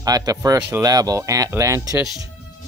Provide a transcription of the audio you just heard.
At the first level, Atlantis.